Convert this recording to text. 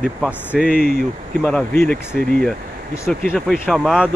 De passeio, que maravilha que seria. Isso aqui já foi chamado